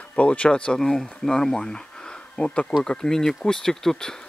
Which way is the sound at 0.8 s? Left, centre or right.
Centre.